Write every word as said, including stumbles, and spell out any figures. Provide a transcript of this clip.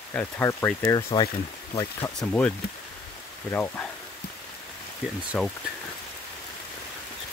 Got a tarp right there so I can like cut some wood without getting soaked. It's